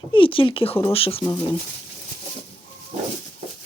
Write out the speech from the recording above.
І тільки хороших новин.